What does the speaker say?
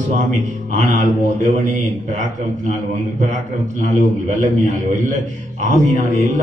சுவாமி. ஆனாலுமோ தேவனே, என் பராக்கிரமத்தினாலும் உங்கள் பராக்கிரமத்தினாலோ உங்கள் வல்லமையினாலோ இல்லை ஆவியினாலோ.